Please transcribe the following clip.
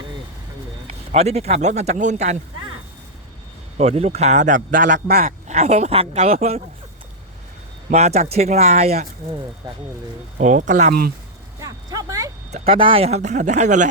อ๋อที่ไปขับรถมาจากนู่นกัน โอ้นี่ลูกค้าแบบน่ารักมาก เอาผักเอามาจากเชียงรายอ่ะ เออจากนู่นเลย โอ้กระหล จ้ะชอบไหม ำก็ได้ครับได้มาแล้ว